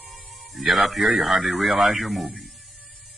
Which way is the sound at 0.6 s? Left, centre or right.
Centre.